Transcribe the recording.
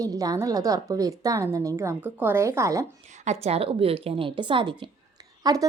ഇല്ല എന്നുള്ളത് ഉറപ്പ് വരുത്തുകയാണെന്നുണ്ടെങ്കിൽ നമുക്ക് കുറേ കാലം അച്ചാർ ഉപയോഗിക്കാനായിട്ട് സാധിക്കും. അടുത്ത.